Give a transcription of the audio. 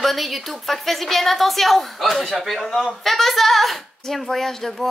Abonné YouTube, fait que fais-y bien attention! Oh, j'ai échappé, oh non! Fais pas ça! Deuxième voyage de bois.